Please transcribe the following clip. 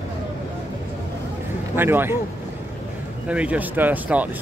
Anyway, let me just start this.